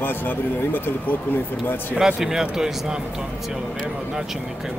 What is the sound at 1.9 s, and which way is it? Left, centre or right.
Speech, centre.